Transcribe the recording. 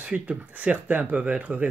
Ensuite, certains peuvent être